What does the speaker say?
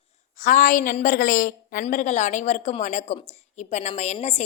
Hi நண்பர்களே, நண்பர்கள் அனைவருக்கும் வணக்கம். இப்போ நம்ம என்ன